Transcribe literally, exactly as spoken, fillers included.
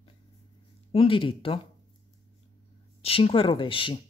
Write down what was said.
Un diritto, cinque rovesci.